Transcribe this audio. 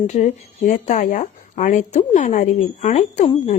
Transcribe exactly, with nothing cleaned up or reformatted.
என்று நினைத்தாயா? அனைத்தும் நான் அறிவேன். அனைத்தும் நான்.